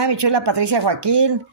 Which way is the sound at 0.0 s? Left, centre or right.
Right.